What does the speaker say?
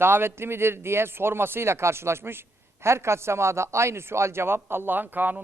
Davetli midir diye sormasıyla karşılaşmış. Her kat semada aynı sual cevap Allah'ın kanunu.